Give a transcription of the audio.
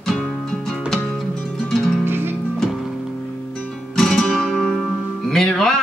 Me va.